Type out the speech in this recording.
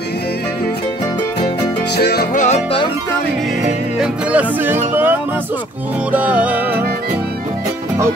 Se tanta entre la selva más oscura.